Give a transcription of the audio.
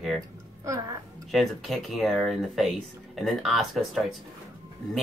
Here. She ends up kicking her in the face, and then Asuka starts